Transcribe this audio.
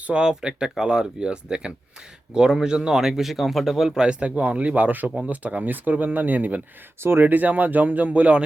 Soft একটা colour viewers, দেখেন গরমের জন্য অনেক বেশি কমফোর্টেবল। প্রাইস থাকবে অনলি 1250 টাকা, মিস করবেন না, নিয়ে নেবেন। সো রেডি জামা জমজম বলে অনেক।